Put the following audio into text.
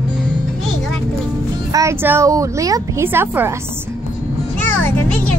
Hey, go back to me. Alright, so Leah, peace out for us. No, the video.